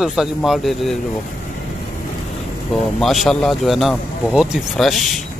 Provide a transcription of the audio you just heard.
उस्ताद जी माल दे वो। तो माशाल्लाह जो है ना बहुत ही फ्रेश।